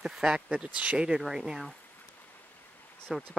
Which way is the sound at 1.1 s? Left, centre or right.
Centre.